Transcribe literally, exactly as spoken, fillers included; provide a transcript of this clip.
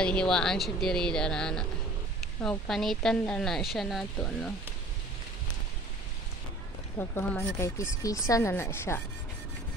Hiwaan siya diri na na. Magpanitan na na siya nato, no. Pagkahuman kay kiskisan na na siya.